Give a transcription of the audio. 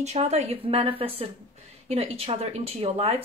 Each other, you've manifested, you know, each other into your lives.